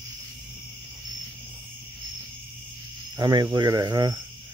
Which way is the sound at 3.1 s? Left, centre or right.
Centre.